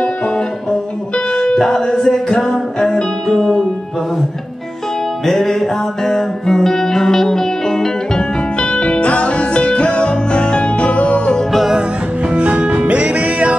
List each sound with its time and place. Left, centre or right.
1.1 s music: left
1.6 s music: centre
5.2 s music: centre; by 11.3 s left
12.3 s music: right